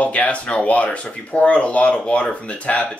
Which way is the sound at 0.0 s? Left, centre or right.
Left.